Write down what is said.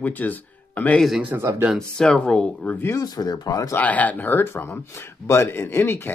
Which is amazing since I've done several reviews for their products. I hadn't heard from them. But in any case,